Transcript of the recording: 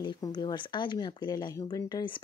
वालेकुम व्यूअर्स, आज मैं आपके लिए लाई हूँ विंटर।